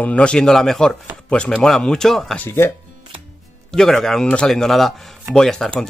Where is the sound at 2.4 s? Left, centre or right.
Left.